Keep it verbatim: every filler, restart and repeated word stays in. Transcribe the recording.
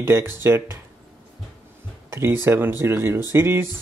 DeskJet three seven zero zero series.